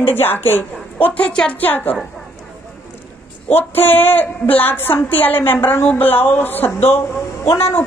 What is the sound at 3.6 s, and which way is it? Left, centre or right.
A woman's voice, left.